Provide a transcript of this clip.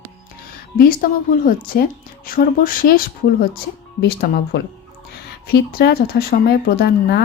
20তম ভুল হচ্ছে, সর্বশেষ ভুল হচ্ছে 20তম ভুল, ফিতরা যথাসময়ে প্রদান না।